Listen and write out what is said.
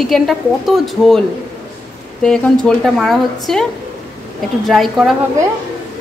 চিকেনটা কত ঝোল, তো এখন ঝোলটা মারা হচ্ছে, একটু ড্রাই করা হবে।